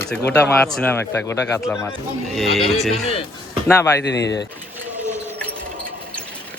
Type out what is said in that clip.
গোটা মাছ ছিলাম একটা গোটা কাতলা মাছ। এই যে না, বাড়িতে নিয়ে যায়।